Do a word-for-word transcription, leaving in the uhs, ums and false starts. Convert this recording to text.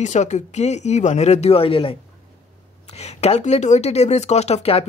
दिइसक्यो, केई भनेर दियो अहिलेलाई। Calculate weighted average cost of capital.